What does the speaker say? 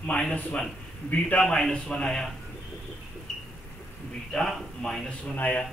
-1, beta -1 आया, beta -1 आया।